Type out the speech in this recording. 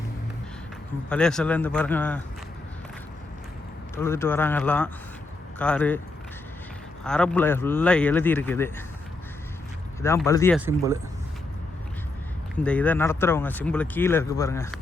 பழைய இருந்து பாருங்கள், தொழுதுட்டு வராங்க எல்லாம். காரு அரபில் ஃபுல்லாக எழுதி இருக்குது. இதான் பல்தியா சிம்பிள். இந்த இதை நடத்துகிறவங்க சிம்பிள் கீழே இருக்குது பாருங்கள்.